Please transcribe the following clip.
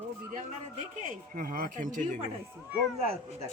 ও বিড়ালটারে দেখে হ্যাঁ, খেমচে যাবে। পাঠাইছে। কোন।